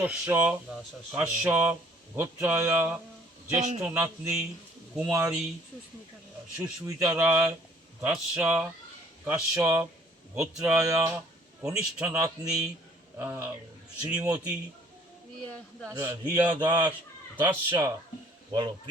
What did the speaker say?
কাশ্যপ গোত্রায়া জ্যেষ্ঠ নাতনি কুমারী সুস্মিতা রায় দাসা কাশ্যপ গোত্রায়া কনিষ্ঠ নাতনি শ্রীমতী রিয়া দাস দাসা বলো।